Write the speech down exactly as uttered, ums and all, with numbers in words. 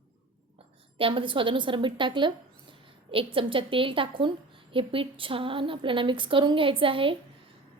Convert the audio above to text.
त्यामध्ये स्वादानुसार मीठ टाकलं, एक चमचा तेल टाकून हे पीठ छान आपल्याला मिक्स करून घ्यायचं आहे.